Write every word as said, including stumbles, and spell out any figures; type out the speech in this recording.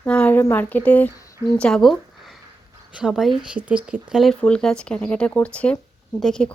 আর মার্কেটে যাব। সবাই শীতের শীতকালের ফুল গাছ কেনাকাটা করছে দেখে।